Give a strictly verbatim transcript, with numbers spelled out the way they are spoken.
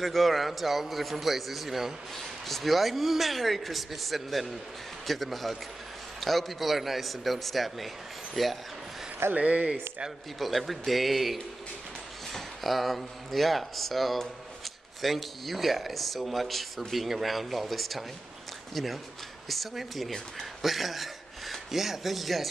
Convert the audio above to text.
Gonna go around to all the different places, you know, just be like, Merry Christmas, and then give them a hug. I hope people are nice and don't stab me. Yeah. L A, stabbing people every day. Um, yeah, so thank you guys so much for being around all this time. You know, it's so empty in here. But, uh, yeah, thank you guys.